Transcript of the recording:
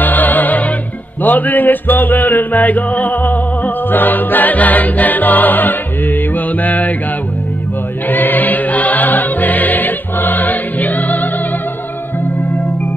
Nothing is stronger than my God. Stronger than the Lord. He will make a way for you. Make a way for you.